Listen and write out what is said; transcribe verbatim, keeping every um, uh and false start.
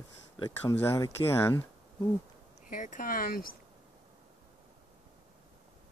That comes out again. Ooh. Here it comes.